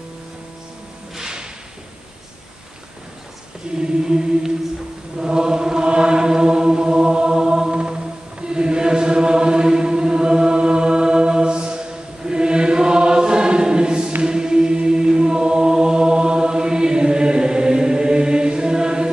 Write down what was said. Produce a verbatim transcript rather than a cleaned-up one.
He, the primal one, begetter of the universe, begotten in mystery, Lord created.